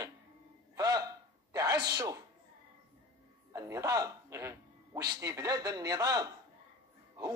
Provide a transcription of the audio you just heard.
فتعسف النظام واستبداد النظام.